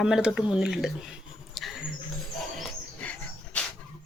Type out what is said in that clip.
അമ്മേടെ തൊട്ട് മുന്നിലുണ്ട്.